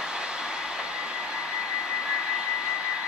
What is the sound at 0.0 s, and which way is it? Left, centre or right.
Vehicle, centre.